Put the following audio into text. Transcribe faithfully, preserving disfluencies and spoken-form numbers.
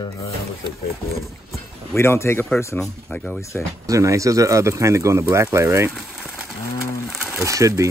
Uh, looks like paperwork. We don't take it personal, like I always say. Those are nice. Those are uh, the kind that go in the black light, right? Um, Or should be.